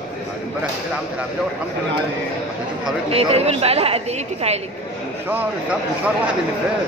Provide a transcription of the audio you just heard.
يعني امبارح بالليل عملت العملية والحمد لله. هشوف حضرتك هي تقريبا بقى لها قد إيه بتتعالج؟ من شهر 7، من شهر 1 اللي فات.